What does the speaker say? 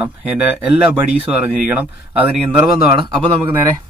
എന്റെ എല്ലാ ബഡീസും അറിഞ്ഞിരിക്കണം, അതെനിക്ക് നിർബന്ധമാണ്. അപ്പൊ നമുക്ക് നേരെ